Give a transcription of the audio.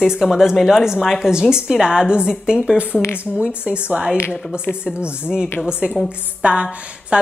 Que é uma das melhores marcas de inspirados e tem perfumes muito sensuais, né, para você seduzir, para você conquistar, sabe?